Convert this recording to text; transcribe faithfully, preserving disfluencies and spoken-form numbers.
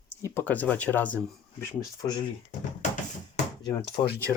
I pokazywać razem, byśmy stworzyli, będziemy tworzyć.